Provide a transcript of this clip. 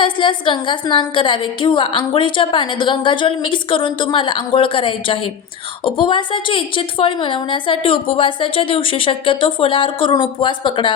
असल्यास गंगा स्नान करावे किंवा आंघोळीच्या पाण्यात गंगाजल मिक्स करून तुम्हाला आंघोळ करायची आहे. उपवासाचे इच्छित फळ मिळवण्यासाठी उपवासाच्या दिवशी शक्यतो फलाहार करून उपवास पकडावा.